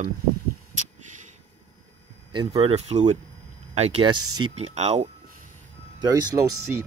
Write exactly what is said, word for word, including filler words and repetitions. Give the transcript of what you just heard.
Inverter fluid, I guess, seeping out. Very slow seep.